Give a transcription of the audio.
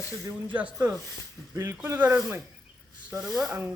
देऊन जास्त बिलकुल गरज नाही. सर्व अंग.